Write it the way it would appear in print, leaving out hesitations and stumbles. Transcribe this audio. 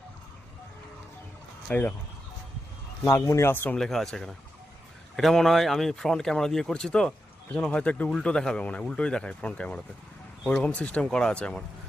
এই দেখো নাগমুনি আশ্রম লেখা আছে এখানে। এটা মনে হয় আমি ফ্রন্ট ক্যামেরা দিয়ে করছি তো, ওই জন্য হয়তো একটু উল্টো দেখাবে, মনে হয় উল্টোই দেখায় ফ্রন্ট ক্যামেরাতে, ওইরকম সিস্টেম করা আছে আমার।